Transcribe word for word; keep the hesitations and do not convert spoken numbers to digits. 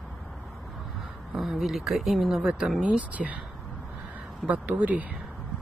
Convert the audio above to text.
Великая. Именно в этом месте Баторий.